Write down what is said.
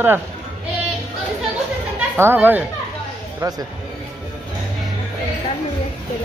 Donde se guste sentarse. Ah, vaya. Gracias.